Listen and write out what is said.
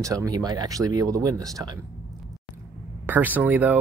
He might actually be able to win this time. Personally, though,